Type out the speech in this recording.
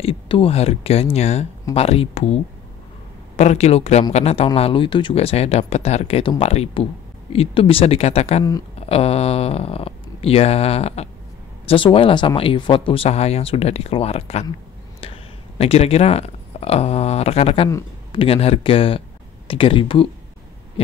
Itu harganya 4.000 per kilogram, karena tahun lalu itu juga saya dapat harga itu 4.000. Itu bisa dikatakan ya sesuai lah sama effort usaha yang sudah dikeluarkan. Nah, kira-kira rekan-rekan dengan harga 3.000.